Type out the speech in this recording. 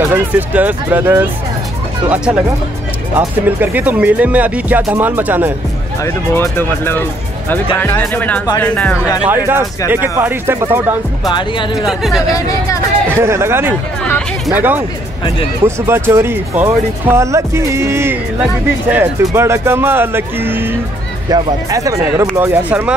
Cousin sisters brothers, तो अच्छा लगा आपसे मिल करके। तो मेले में अभी क्या धमाल मचाना है? अभी तो बहुत मतलब अभी पहाड़ी गाने में डांस करना है। पहाड़ी डांस, एक एक पहाड़ी स्टेप बताओ डांस। पहाड़ी गाने में डांस लगा नहीं? मैं गाऊं? पुष्पा चोरी पौड़ी ख्वाल की लगदी है तू बड़ा कमाल की। क्या बात, ऐसे बनाया करो ब्लॉग यार, शर्मा।